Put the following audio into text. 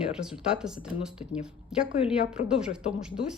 Результати за 90 днів. Дякую, Ілля, продовжуй в тому ж дусі.